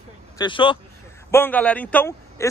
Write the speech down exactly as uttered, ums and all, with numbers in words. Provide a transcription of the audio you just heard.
Fechou? Bom, galera, então...